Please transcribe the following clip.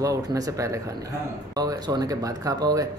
सुबह उठने से पहले खानी। हाँ। पाओगे, सोने के बाद खा पाओगे।